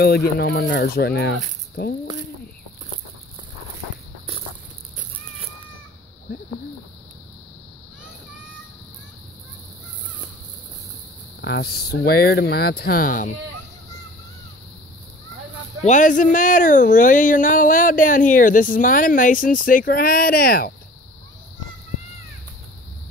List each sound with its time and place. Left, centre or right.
0.4 s speech: left
11.4 s speech: left
15.8 s speech: left